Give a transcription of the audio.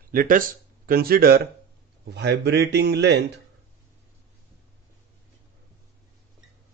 Let us consider vibrating length.